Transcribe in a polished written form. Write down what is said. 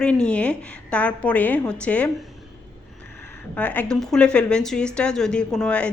নিয়ে তারপরে হচ্ছে একদম খুলে ফেলবেন সুইচটা। যদি কোনো